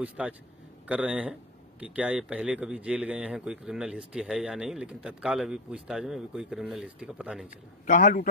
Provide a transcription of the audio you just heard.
पूछताछ कर रहे हैं कि क्या ये पहले कभी जेल गए हैं, कोई क्रिमिनल हिस्ट्री है या नहीं, लेकिन तत्काल अभी पूछताछ में अभी कोई क्रिमिनल हिस्ट्री का पता नहीं चला। कहाँ लूटा?